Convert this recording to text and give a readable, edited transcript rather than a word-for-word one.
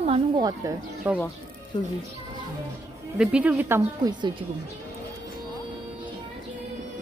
많은 것 같아. 봐봐, 저기. 근데 비둘기 다 먹고 있어, 지금.